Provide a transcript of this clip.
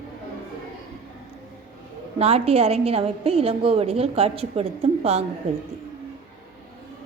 நாட்டிய அரங்கின் அமைப்பை இளங்கோவடிகள் காட்சிப்படுத்தும் பாங்கு படுத்தி.